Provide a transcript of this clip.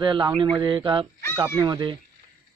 लावणीमध्ये का कापणीमध्ये.